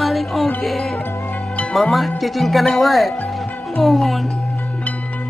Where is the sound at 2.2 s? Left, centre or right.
Centre.